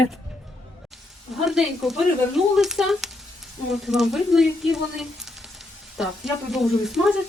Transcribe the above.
Гарненько перевернулися. От вам видно, які вони. Так, я продовжую смажити.